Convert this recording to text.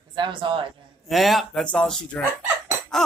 Because that was all I drank. Yeah, that's all she drank.